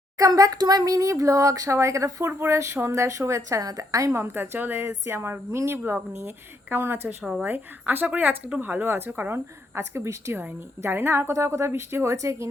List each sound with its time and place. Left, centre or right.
0.2 s a woman's voice: right